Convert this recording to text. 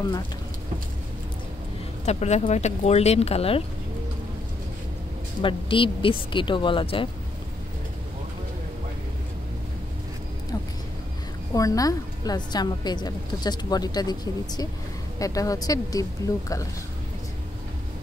ওড়নাটা। তারপর দেখাবো একটা গোল্ডেন কালার বা ডিপ বিস্কিটও বলা যায়। ওকে, ওড়না প্লাস জামা পেয়ে যাবে। তো জাস্ট বডিটা দেখিয়ে দিচ্ছি। এটা হচ্ছে deep blue colour.